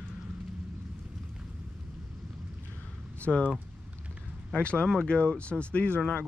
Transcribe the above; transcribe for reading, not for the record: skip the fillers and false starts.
So actually I'm gonna go, since these are not